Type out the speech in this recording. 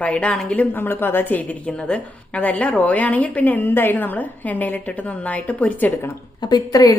Fried ആണെങ്കിലും നമ്മളിപ്പോൾ അതാ ചെയ്തിരിക്കുന്നത്. അതല്ല റോ ആണെങ്കിൽ പിന്നെ എന്തായാലും നമ്മൾ എണ്ണയിലിട്ടിട്ട് നന്നായിട്ട് പൊരിച്ചെടുക്കണം. അപ്പോൾ ഇത്രയേ.